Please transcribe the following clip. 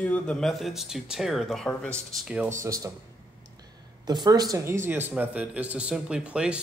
The methods to tare the Harvst scale system. The first and easiest method is to simply place